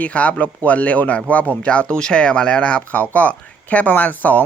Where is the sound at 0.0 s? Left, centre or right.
Left.